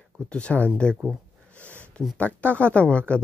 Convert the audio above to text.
그것도 잘 안 되고 좀 딱딱하다고 할까.